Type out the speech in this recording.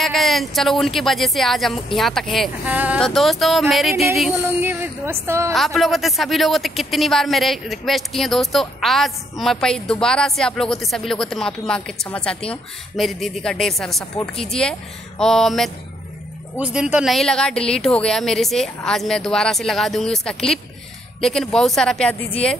चलो उनकी वजह से आज हम यहाँ तक है। हाँ। तो दोस्तों मेरी दीदी बोलूंगी दोस्तों, आप लोगों तो सभी लोगों तो कितनी बार मैं रिक्वेस्ट की हूँ दोस्तों, आज मैं दोबारा से आप लोगों तो सभी लोगों तो माफ़ी मांग के क्षमा चाहती हूँ। मेरी दीदी का ढेर सारा सपोर्ट कीजिए। और मैं उस दिन तो नहीं लगा, डिलीट हो गया मेरे से, आज मैं दोबारा से लगा दूंगी उसका क्लिप, लेकिन बहुत सारा प्यार दीजिए।